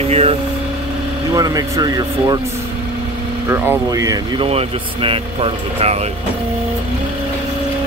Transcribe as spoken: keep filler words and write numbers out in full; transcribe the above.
Here, you want to make sure your forks are all the way in. You don't want to just snag part of the pallet.